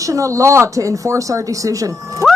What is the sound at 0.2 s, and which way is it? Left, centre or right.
Speech, right.